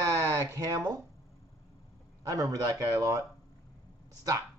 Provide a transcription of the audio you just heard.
Hamill. I remember that guy a lot. Stop.